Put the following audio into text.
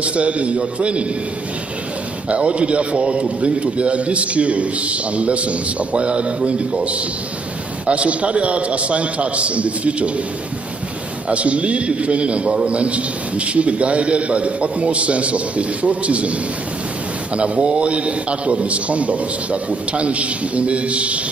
In your training. I urge you therefore to bring to bear these skills and lessons acquired during the course as you carry out assigned tasks in the future. As you leave the training environment, you should be guided by the utmost sense of patriotism and avoid acts of misconduct that could tarnish the image.